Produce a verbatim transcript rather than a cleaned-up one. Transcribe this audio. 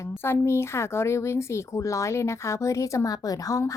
งซอนมีค่ะก็รีบวิ่งสี่คูณร้อยเลยนะคะ เพื่อที่จะมาเปิดห้อง